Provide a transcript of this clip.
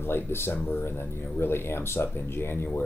Late December, and then really amps up in January.